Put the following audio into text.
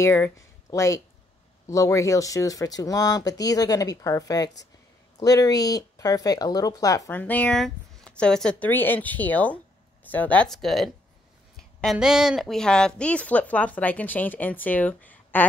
Wear like lower heel shoes for too long, but these are going to be perfect. Glittery, perfect. A little platform there. So it's a 3-inch heel. So that's good. And then we have these flip-flops that I can change into.